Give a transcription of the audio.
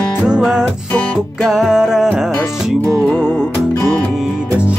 はそこから足を踏み出し。